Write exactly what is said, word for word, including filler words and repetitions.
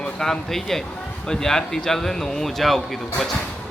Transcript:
કામ થઈ જાય પછી આરતી ચાલુ થાય ને હું જાઉં કીધું પછી.